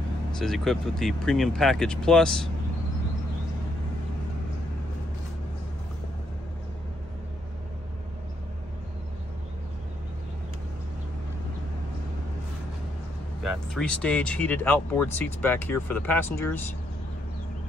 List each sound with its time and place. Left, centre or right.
0.4 s speech: centre
13.4 s speech: centre